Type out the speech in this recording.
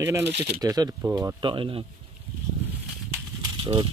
Ini kan nek cedek desa dibothok ini.